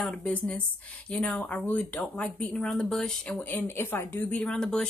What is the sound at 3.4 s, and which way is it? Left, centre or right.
Speech, left.